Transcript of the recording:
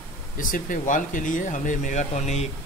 ये सिर्फ वाल के लिए हमें मेगाटॉनिक,